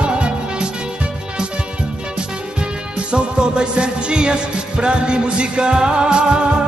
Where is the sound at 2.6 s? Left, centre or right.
Right.